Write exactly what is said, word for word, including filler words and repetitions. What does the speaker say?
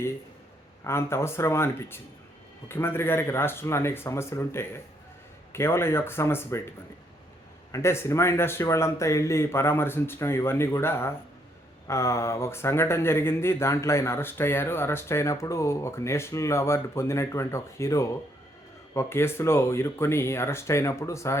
అంత అవసరమా అనిపించింది. ముఖ్యమంత్రి గారికి రాష్ట్రంలో అనేక సమస్యలు ఉంటే కేవలం ఈ ఒక్క సమస్య పెట్టుకొని, అంటే సినిమా ఇండస్ట్రీ వాళ్ళంతా వెళ్ళి పరామర్శించడం ఇవన్నీ కూడా, ఒక సంఘటన జరిగింది, దాంట్లో ఆయన అరెస్ట్ అయ్యారు. అరెస్ట్ అయినప్పుడు ఒక నేషనల్ అవార్డు పొందినటువంటి ఒక హీరో ఒక కేసులో ఇరుక్కొని అరెస్ట్ అయినప్పుడు సహ.